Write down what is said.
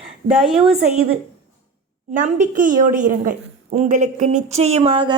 தயவு செய்து நம்பிக்கையோடு இருங்கள். உங்களுக்கு நிச்சயமாக.